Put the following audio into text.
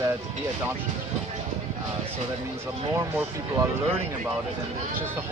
That the adoption is growing. So that means that more and more people are learning about it, and it's just a